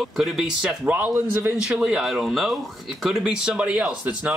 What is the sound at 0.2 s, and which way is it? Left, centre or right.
Speech, centre.